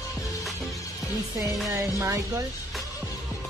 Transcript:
Mi seña es Michael.